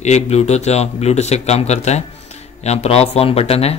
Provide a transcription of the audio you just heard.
एक ब्लूटूथ से काम करता है। यहाँ पर of on button है।